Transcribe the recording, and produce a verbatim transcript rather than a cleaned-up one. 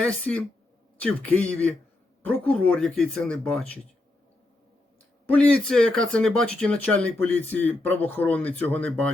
Одесі чи в Києві прокурор, який це не бачить. Поліція, яка це не бачить, і начальник поліції правоохоронний цього не бачить.